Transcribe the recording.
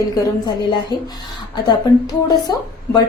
तेल गरम झालेलं आहे. आता आपण थोडंसं बटर.